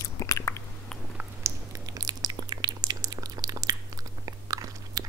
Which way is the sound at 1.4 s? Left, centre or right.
Right.